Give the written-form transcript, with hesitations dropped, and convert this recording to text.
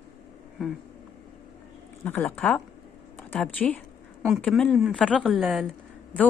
نغلقها، نحطها بجيه ونكمل نفرغ.